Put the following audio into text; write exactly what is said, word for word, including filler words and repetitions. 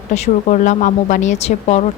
শুরু করলাম। আম্মু বানিয়েছে পরোটা।